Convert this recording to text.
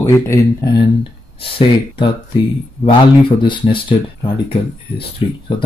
It in and say that the value for this nested radical is 3. So